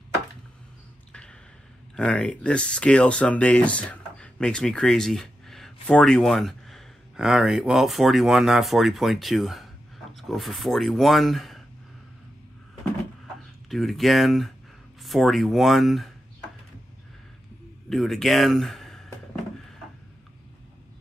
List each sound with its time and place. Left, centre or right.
2.0 s speech: centre
13.7 s speech: centre
17.8 s speech: centre